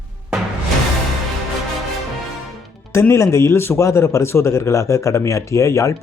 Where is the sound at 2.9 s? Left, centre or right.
Left.